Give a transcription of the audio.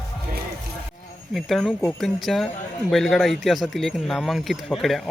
मित्रांनो, कोकणच्या बैलगाडा इतिहासातील एक नामांकित फकड्या.